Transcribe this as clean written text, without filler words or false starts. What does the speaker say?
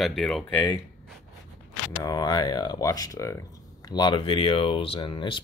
I did okay. You know, I watched a lot of videos, and it's